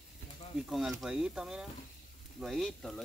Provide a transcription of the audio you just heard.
Y con el fueguito, miren, lueguito.